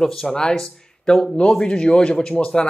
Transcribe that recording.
Profissionais. Então, no vídeo de hoje eu vou te mostrar